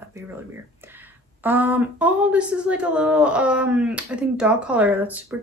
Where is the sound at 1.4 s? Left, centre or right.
Centre.